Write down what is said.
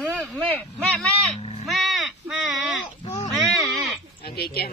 Me, me, me, me, me, me. Oke, iki.